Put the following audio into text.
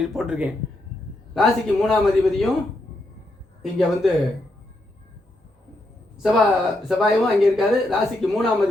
போட்டிருக்கேன். ராசிக்கு மூணாம் அதிபதியும் இங்கே வந்து செவ்வாயும் அங்கே இருக்காரு. ராசிக்கு மூணாம்.